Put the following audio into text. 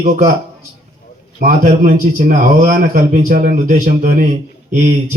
ఒక మా తరపు నుంచి చిన్న అవగాహన కల్పించాలనే ఉద్దేశంతో ఈ.